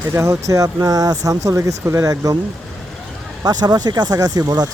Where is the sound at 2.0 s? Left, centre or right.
Right.